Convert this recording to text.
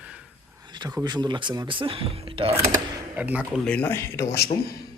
এটা খুবই সুন্দর লাগছে আমার কাছে, এটা অ্যাড না করলেই নয়। এটা ওয়াশরুম।